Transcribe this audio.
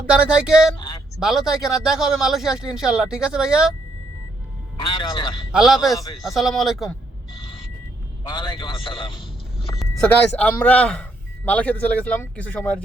সাবধানে থাকেন, ভালো থাকেন, আর দেখা হবে মালয়েশিয়া আসলে ইনশাআল্লাহ। ঠিক আছে ভাইয়া? ইনশাআল্লাহ। আল্লাহ হাফেজ, আসসালামু আলাইকুম। ওয়ালাইকুম আসসালাম। সো গাইস, আমরা মালয়েশিয়াতে চলে গেছিলাম কিছু সময়ের।